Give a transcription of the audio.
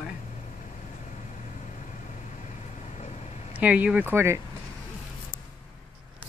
Here, you record it.